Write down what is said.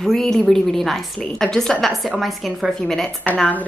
Really, really, really nicely. I've just let that sit on my skin for a few minutes, and now I'm gonna